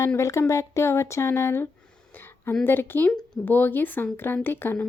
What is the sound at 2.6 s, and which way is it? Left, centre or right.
Speech, left.